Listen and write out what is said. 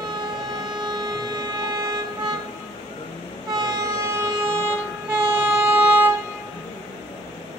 (no speech)